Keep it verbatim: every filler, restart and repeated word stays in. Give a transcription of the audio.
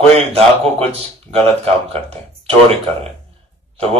कोई डाकू कुछ गलत काम करते हैं, चोरी कर रहे हैं, तो वो।